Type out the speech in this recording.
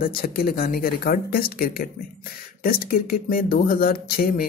छक्के लगाने का record test cricket में। टेस्ट क्रिकेट में 2006 में।